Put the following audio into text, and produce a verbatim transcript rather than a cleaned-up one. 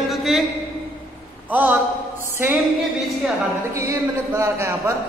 के और सेम के बीच के आघात। देखिए ये मैंने बता रखा है यहाँ पर।